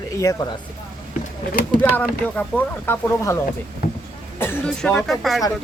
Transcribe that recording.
ইয়ে করা আছে। এগুলো খুবই আরামপ্রিয় কাপড়, আর কাপড়ও ভালো হবে। 200 টাকা পার গজ।